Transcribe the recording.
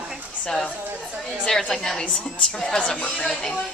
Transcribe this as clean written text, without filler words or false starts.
So there it's like nobody's at work or anything.